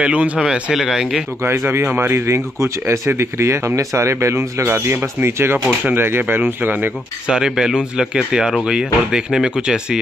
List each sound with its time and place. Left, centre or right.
0.0 s speech: centre
1.7 s speech: right
7.2 s speech: centre